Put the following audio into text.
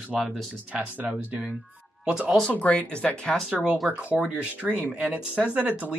A lot of this is tests that I was doing. What's also great is that Castr will record your stream, and it says that it deletes